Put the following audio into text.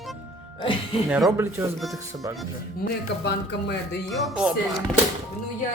Не роблять його збитих собак вже. Яка банка меду, йопсель. Ну я.